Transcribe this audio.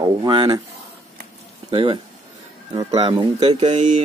Hoa nè. Đấy các bạn. Hoặc là một cái.